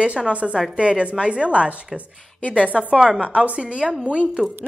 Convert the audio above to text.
Deixa nossas artérias mais elásticas e dessa forma auxilia muito.